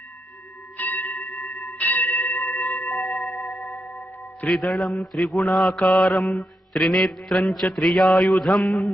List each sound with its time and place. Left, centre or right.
0.8 s bell: left
2.5 s music: left
4.5 s a man's voice: centre